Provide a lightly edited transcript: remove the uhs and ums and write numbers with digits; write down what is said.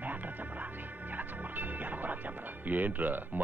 ఏంట్రా?